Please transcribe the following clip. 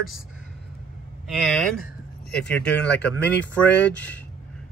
And if you're doing like a mini fridge,